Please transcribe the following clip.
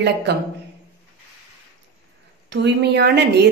விளக்கம்: தூய்மையான நீர்.